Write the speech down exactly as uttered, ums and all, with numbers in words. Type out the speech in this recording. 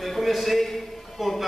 Eu comecei a contar.